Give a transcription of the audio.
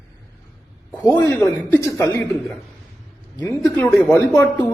கோயில்களை இடிச்சு தள்ளிட்டு இருக்கிறாங்க. இந்துக்களுடைய வழிபாட்டு